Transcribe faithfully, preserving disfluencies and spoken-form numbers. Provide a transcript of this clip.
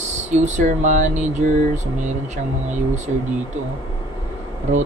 User manager. So, meron siyang mga user dito. Root.